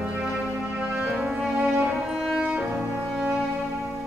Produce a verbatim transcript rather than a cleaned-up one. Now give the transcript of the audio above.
(no speech)